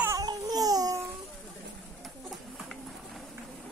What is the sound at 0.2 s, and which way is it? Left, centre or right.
Baby cry, right.